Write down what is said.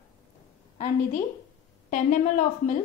And ఇది 10 ml of milk.